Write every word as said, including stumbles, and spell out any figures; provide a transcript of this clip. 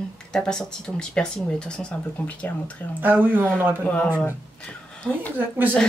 T'as pas sorti ton petit piercing, mais de toute façon, c'est un peu compliqué à montrer, hein. Ah oui, on n'aurait pas le Ouais, ouais. Oui, exact. Mais ça.